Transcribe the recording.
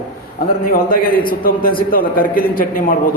ಅಂದ್ರೆ ನೀವು ಹೊಲ್ದಾಗ ಈಗ ಸುತ್ತಮುತ್ತ ಸಿಗ್ತಾವಲ್ಲ, ಕರ್ಕಿಲಿನ ಚಟ್ನಿ ಮಾಡ್ಬೋದು.